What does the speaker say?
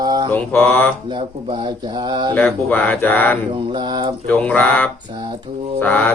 หลวงพ่อ และครูบาอาจารย์ และครูบาอาจารย์ จงรับ จงรับ สาธุ สา